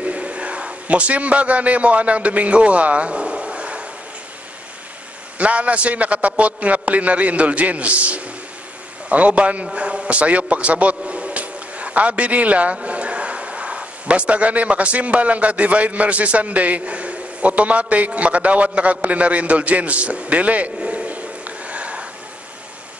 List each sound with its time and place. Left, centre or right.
0.0 s a man's voice: right
5.4 s a man's voice: right